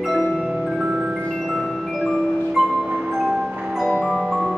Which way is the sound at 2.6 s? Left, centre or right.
Centre.